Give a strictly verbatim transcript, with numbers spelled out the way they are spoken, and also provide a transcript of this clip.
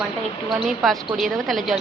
একটুখানি পাস করিয়ে দেবো, তাহলে জল।